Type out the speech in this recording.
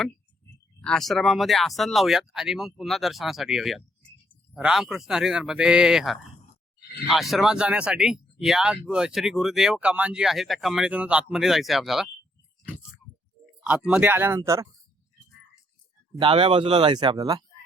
आश्रमामध्ये आसन लावूयात आणि मग पुन्हा दर्शनासाठी येऊयात. रामकृष्ण हरी, नर्मदे हर. आश्रमात जाण्यासाठी या श्री गुरुदेव कमान जी आहे त्या कमानीतूनच आतमध्ये जायचं आहे आपल्याला. आतमध्ये आल्यानंतर डाव्या बाजूला जायचं आहे आपल्याला.